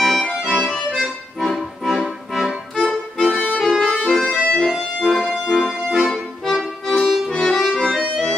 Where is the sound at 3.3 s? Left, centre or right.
Left.